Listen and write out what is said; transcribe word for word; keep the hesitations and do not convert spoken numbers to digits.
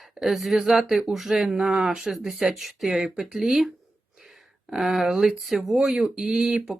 Зв'язати уже на шістдесят чотири петлі лицевою і